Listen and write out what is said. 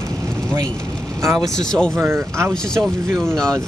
Great. I was just overviewing.